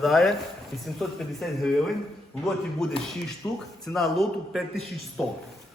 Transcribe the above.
Виглядає 850 гривень. В лоті буде 6 штук, ціна лоту 5100.